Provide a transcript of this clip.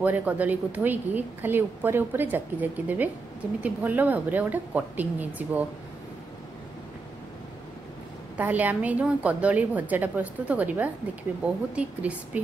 ଉପରେ କଦଳୀକୁ ଥୋଇକି ଖାଲି ଉପରେ ଉପରେ ଜାକି ଜାକି ଦେବେ, ଯେମିତି ଭଲ ଭାବରେ ଗୋଟେ କଟିଂ ହେଇଯିବ। ତାହେଲେ ଆମେ ଯେଉଁ କଦଳୀ ଭଜାଟା ପ୍ରସ୍ତୁତ କରିବା, ଦେଖିବେ ବହୁତ ହି କ୍ରିସ୍ପି।